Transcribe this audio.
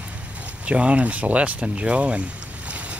John and Celeste and Joe and